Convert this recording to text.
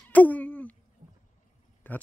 Boom! That's